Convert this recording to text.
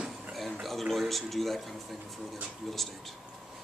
And other lawyers who do that kind of thing refer their real estate.